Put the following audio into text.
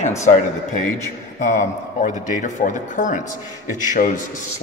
Hand side of the page are the data for the currents. It shows.